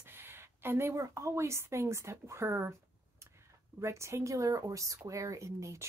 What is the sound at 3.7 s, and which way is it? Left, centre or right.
Speech, right.